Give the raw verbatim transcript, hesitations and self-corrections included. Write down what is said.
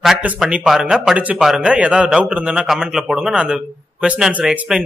Practice பண்ணி பாருங்க, படிச்சு பாருங்க. ஏதாவது டவுட் இருந்ததுன்னா கமெண்ட்ல போடுங்க, நான் அந்த question answer explain.